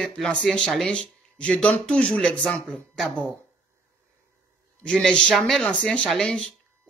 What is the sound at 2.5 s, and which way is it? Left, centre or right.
Speech, centre.